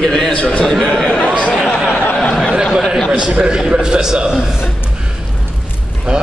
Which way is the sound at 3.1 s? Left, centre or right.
Right.